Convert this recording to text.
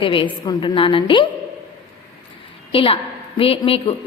వేసుకుంటున్నానండి. ఇలా మీకు.